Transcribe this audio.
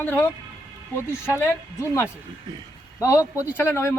হোক 25 সালের জুন মাসে বা হোক 25 সালের নভেম্বর।